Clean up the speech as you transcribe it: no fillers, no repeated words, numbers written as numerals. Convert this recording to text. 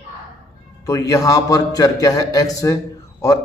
तो यहाँ पर चर क्या है, x है, और